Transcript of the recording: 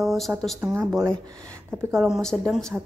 1,5 boleh, tapi kalau mau sedang 1